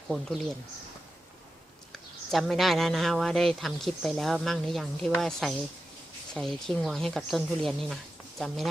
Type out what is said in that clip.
โคนทุเรียน จำไม่ได้แล้วนะคะว่าได้ทำคลิปไปแล้วมั่งหรือยังที่ว่าใส่ ขี้งัวให้กับต้นทุเรียนนี่นะจำไม่ได้